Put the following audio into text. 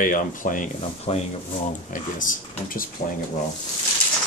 I'm playing it. I'm playing it wrong, I guess. I'm just playing it wrong.